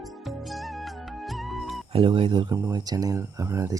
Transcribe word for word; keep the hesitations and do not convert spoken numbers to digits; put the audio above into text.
Hello guys, welcome to my channel. আপনারা।